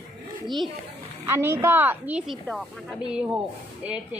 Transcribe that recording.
อันนี้ก็20ดอกนะคะ B6 A7